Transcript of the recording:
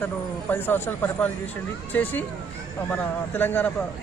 అతను 10 సంవత్సరాలు పరిపాలన చేసి మన తెలంగాణ.